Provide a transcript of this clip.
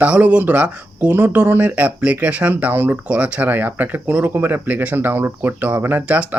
তাহলে বন্ধুরা, কোনো ধরনের অ্যাপ্লিকেশান ডাউনলোড করা ছাড়াই, আপনাকে কোনো রকমের অ্যাপ্লিকেশান ডাউনলোড করতে হবে না, জাস্ট।